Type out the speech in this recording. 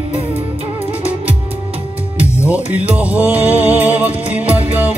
یا الها وقتی مرگم.